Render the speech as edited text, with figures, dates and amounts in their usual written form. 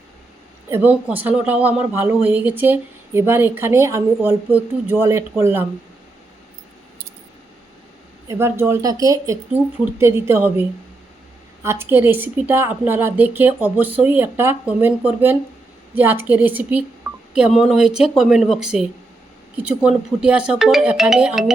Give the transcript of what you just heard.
এবং কষানোটাও আমার ভালো হয়ে গেছে। এবার এখানে আমি অল্প একটু জল অ্যাড করলাম। এবার জলটাকে একটু ফুটতে দিতে হবে। আজকে রেসিপিটা আপনারা দেখে অবশ্যই একটা কমেন্ট করবেন যে আজকে রেসিপি কেমন হয়েছে কমেন্ট বক্সে। কিছুক্ষণ ফুটে আসার পর এখানে আমি